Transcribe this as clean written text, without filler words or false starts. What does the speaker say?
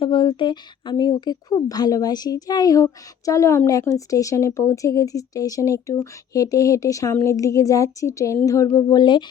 বলতে আমি ওকে খুব ভালোবাসি। যাই হোক, চলো আমরা এখন স্টেশনে পৌঁছে গেছি। স্টেশনে একটু হেঁটে হেঁটে সামনের দিকে যাচ্ছি ট্রেন ধরবো বলে।